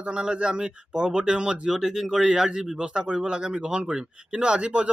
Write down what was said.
জনালে যে আমি পৰৱৰ্তী সময়ত জিঅ' টেগিং কৰি ইয়াৰ যি ব্যৱস্থা কৰিব লাগে আমি গ্ৰহণ কৰিম, কিন্তু আজি পৰ্যন্ত।